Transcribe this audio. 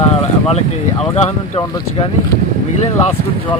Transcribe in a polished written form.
వాళ్ళకి అవగాహన ఉంటే ఉండొచ్చు, కానీ మిగిలిన లాస్ గురించి.